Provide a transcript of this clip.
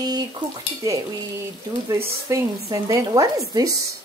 We cook today, we do these things, and then what is this?